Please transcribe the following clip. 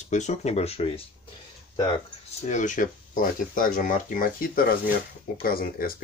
Поясок небольшой есть. Так, следующее платье также марки Мохито, размер указан S.